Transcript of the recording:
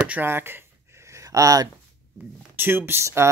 Track. Tubes.